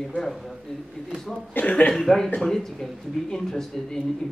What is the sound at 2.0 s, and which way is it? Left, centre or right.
Speech, centre.